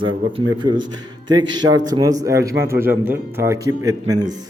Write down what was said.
Bakım yapıyoruz. Tek şartımız Ercüment Hocam'dır takip etmeniz.